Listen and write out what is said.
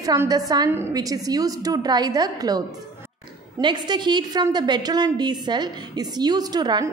From the sun, which is used to dry the clothes. Next, the heat from the petrol and diesel is used to run.